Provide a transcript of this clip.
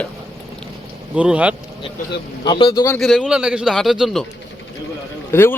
গরুর হাট। আপনাদের দোকান কি রেগুলার নাকি শুধু হাটের জন্য? রেগুলার।